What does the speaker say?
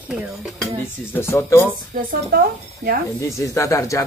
You. And this is the soto. The soto, yeah. And this is dadar jagung.